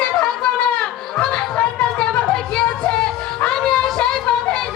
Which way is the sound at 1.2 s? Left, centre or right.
Centre.